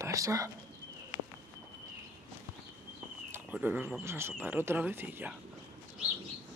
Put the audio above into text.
Pasa? Bueno, nos vamos a asomar otra vez y ya.